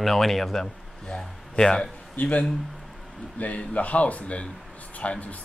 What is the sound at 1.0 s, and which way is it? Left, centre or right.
Speech, left.